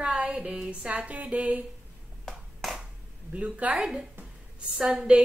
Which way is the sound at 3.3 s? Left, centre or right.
Right.